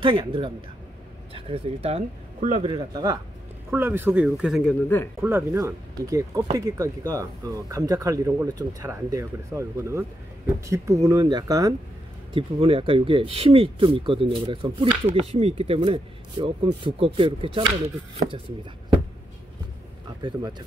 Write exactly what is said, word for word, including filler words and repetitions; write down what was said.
설탕이 안 들어갑니다. 자, 그래서 일단 콜라비를 갖다가, 콜라비 속에 이렇게 생겼는데, 콜라비는 이게 껍데기 까기가 어, 감자칼 이런 걸로 좀 잘 안 돼요. 그래서 요거는 뒷부분은 약간 뒷부분에 약간 이게 힘이 좀 있거든요. 그래서 뿌리 쪽에 힘이 있기 때문에 조금 두껍게 이렇게 잘라내도 괜찮습니다. 앞에도 마찬가지.